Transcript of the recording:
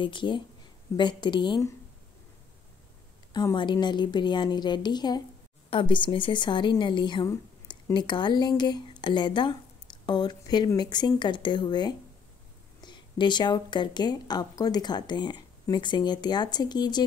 देखिए बेहतरीन हमारी नली बिरयानी रेडी है। अब इसमें से सारी नली हम निकाल लेंगे अलहदा और फिर मिक्सिंग करते हुए डिश आउट करके आपको दिखाते हैं। मिक्सिंग एहतियात से कीजिए।